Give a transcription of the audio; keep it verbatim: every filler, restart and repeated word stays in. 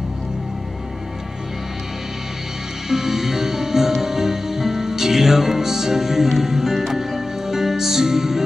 Lune qui lance lune sur.